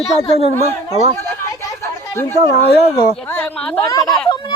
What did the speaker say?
ಅವ ಇಂಥ ಹೇಗು? ಹೆಚ್ಚಾಗಿ ಮಾತಾಡ್ಬೇಡ.